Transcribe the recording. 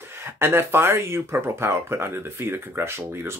And that fire you Purple Power put under the feet of congressional leaders